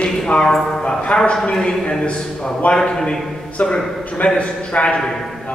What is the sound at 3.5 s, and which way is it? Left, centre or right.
A man's voice, left.